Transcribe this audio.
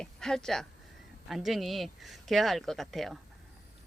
활짝 완전히 개화할 것 같아요.